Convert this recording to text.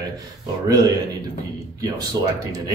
well, really I need to be, selecting an